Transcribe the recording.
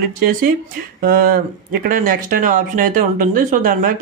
Click చేసి ఇక్కడ next అనే ఆప్షన్ అయితే ఉంటుంది. సో దాని మీద.